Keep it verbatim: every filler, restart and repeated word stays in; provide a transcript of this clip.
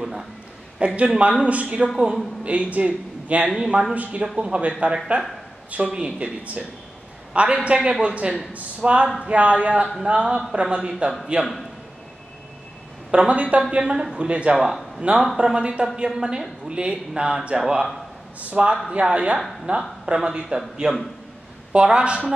না। একজন মানুষ কিরকম, এই যে জ্ঞানী মানুষ কিরকম হবে তার একটা ছবি এঁকে দিচ্ছেন। আরেক জায়গায় বলছেন স্বাধ্যায় না প্রমদিতব্যম। প্রমদিতব্যম মানে ভুলে যাওয়া, না প্রমদিতব্যম মানে ভুলে না যাওয়া। স্বাধ্যায় না প্রমদিতব্যম, পড়াশোনা।